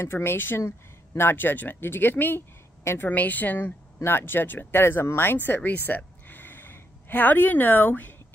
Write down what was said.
Information, not judgment. Did you get me? Information, not judgment. That is a mindset reset. How do you know